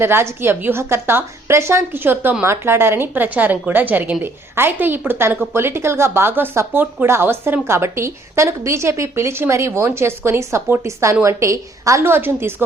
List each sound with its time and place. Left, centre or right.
0.0 s a woman's voice: right
12.1 s a woman's voice: right